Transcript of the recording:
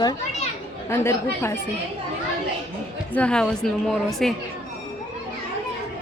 અંદર ગુફા છે. જો હાઉસનો મોરો છે.